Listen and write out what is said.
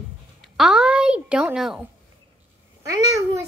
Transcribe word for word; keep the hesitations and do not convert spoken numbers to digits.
I don't know. I know who.